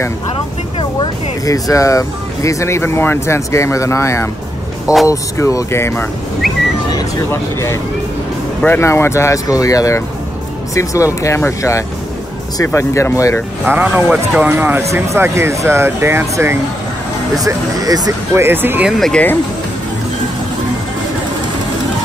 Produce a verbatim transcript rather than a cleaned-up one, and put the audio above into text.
I don't think they're working. He's uh, he's an even more intense gamer than I am. Old school gamer. It's your lucky day. Brett and I went to high school together. Seems a little camera shy. Let's see if I can get him later. I don't know what's going on. It seems like he's uh, dancing. Is it? Is it? Wait, is he in the game?